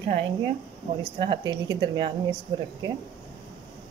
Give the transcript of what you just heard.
उठाएंगे और इस तरह हथेली के दरमियान में इसको रख के।